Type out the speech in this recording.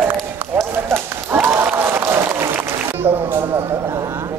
終わりました。